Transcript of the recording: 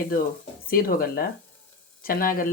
ಇದು ಸೀದ್ ಹೋಗಲ್ಲ, ಚೆನ್ನಾಗಲ್ಲೇ.